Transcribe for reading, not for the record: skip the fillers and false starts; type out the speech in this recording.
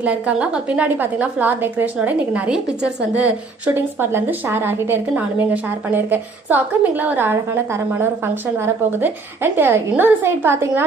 இருக்காங்க. அவங்க பின்னாடி பார்த்தீங்கன்னா ஃபிளார் டெக்கரேஷனோட இன்னைக்கு நிறைய பிக்சர்ஸ் வந்து ஷூட்டிங் ஸ்பாட்ல இருந்து ஷேர் ஆகிட்டே இருக்கு. நானுமே இங்கே ஷேர் பண்ணியிருக்கேன். ஸோ அப்கமிங்ல ஒரு அழகான தரமான ஒரு ஃபங்க்ஷன் வரப்போகுது. அண்ட் இன்னொரு சைடு பார்த்தீங்கன்னா